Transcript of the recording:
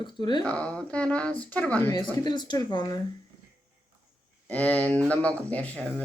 Który? To teraz czerwony. Niebieski, teraz czerwony. Do boku pierwszy.